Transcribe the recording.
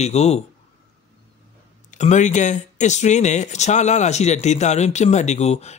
တွေကို အမေရိကန်၊အစ္စရေးနဲ့အခြားအလားအလာရှိတဲ့ဒေသတွင်းပစ်မှတ်တွေကို